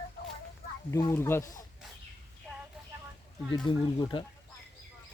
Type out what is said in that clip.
ডুমুর গাছ, এই যে ডুমুর গোটা।